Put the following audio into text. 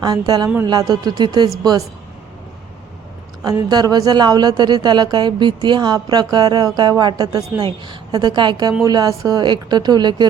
आणि त्याला म्हणलं, आता तू तिथेच बस. आणि दरवाजा लावला तरी त्याला काही भीती हा प्रकार काय वाटतच नाही. आता काय काय मुलं असं एकटं ठेवलं की.